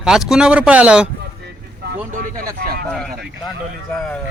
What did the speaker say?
आज कुणावर पळाला हो? गोंडोलीचा लक्ष. दांडोलीचा.